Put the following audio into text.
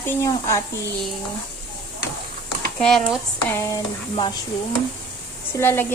Yung ating carrots and mushroom. So, lalagyan